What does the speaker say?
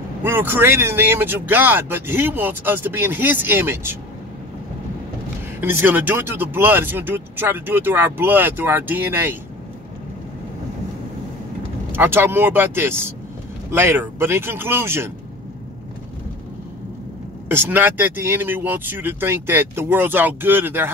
We were created in the image of God, but he wants us to be in his image. And he's going to do it through the blood. He's going to try to do it through our blood, through our DNA. I'll talk more about this later. But in conclusion, it's not that the enemy wants you to think that the world's all good and they're